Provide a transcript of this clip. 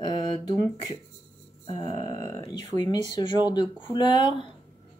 Donc il faut aimer ce genre de couleur.